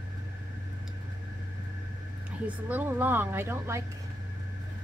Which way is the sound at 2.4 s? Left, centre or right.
Centre.